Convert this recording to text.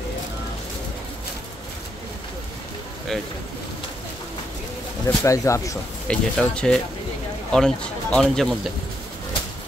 এই যে এটার প্রাইস 800। এই যে এটা হচ্ছে অরেঞ্জের মধ্যে।